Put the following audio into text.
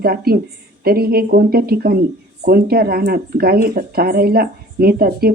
जातीन तरी हे कोणत्या ठिकाणी, कोणत्या रानात गायी चारायला नेतात ते.